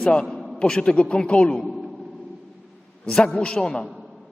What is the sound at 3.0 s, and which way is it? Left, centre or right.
Speech, centre.